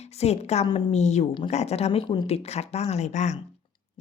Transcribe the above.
เศษกรรมมันมีอยู่ มันก็อาจจะทำให้คุณติดขัดบ้างอะไรบ้าง